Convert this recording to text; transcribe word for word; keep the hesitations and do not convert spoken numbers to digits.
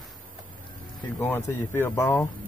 Keep going until you feel bone.